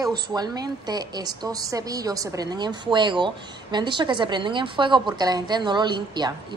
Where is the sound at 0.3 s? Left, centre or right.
Centre.